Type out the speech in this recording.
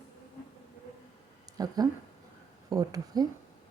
ఒక 4 to 5.